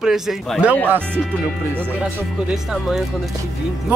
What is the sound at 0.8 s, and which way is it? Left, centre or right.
Speech, right.